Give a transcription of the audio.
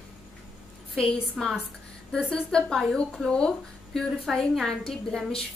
Face mask. This is the BioClove Purifying Anti-Blemish